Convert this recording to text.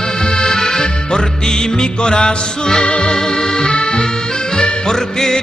Por ti mi corazón, porque.